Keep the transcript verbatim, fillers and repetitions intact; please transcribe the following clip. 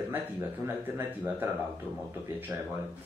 Alternativa, che è un'alternativa tra l'altro molto piacevole.